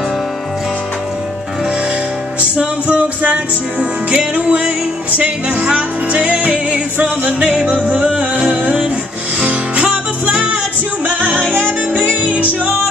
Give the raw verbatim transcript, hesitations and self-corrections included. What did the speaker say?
Some folks like to get away, take a holiday from the neighborhood. Hop a flight to Miami Beach or